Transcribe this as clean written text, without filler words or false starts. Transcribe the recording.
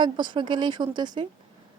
এক বছর গেলেই শুনতেছি।